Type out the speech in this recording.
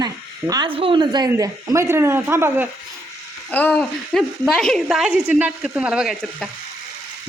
नाही, आज होऊनच जाईन द्या. मैत्रिणी, थांबा ग. नाही, दाजीची नाटकं तुम्हाला बघायचेत का?